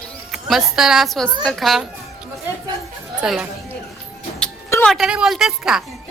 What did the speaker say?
मस्त राहा, स्वस्त खा. चला, तू मोठ्याने बोलतेस का?